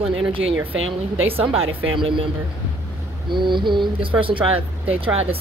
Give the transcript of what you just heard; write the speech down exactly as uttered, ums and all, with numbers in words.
Energy in your family. They somebody family member. Mm-hmm. This person tried, they tried to